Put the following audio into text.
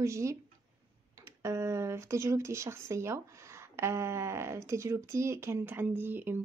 في تجربتي الشخصية، في تجربتي كانت عندي.